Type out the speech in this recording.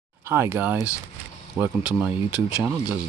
Hi guys, welcome to my YouTube channel. This is